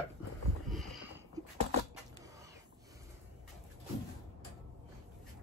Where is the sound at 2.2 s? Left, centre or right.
Centre.